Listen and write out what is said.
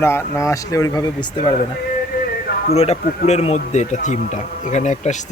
না আসলে ওইভাবে বুঝতে পারবে না। পুরো এটা পুকুরের মধ্যে এটা থিমটা। এখানে একটা।